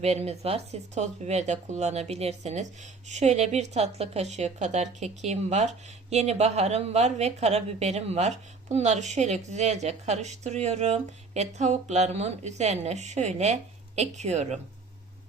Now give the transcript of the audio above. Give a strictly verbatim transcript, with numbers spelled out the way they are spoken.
Biberimiz var. Siz toz biber de kullanabilirsiniz. Şöyle bir tatlı kaşığı kadar kekiğim var. Yeni baharım var ve karabiberim var. Bunları şöyle güzelce karıştırıyorum ve tavuklarımın üzerine şöyle ekiyorum.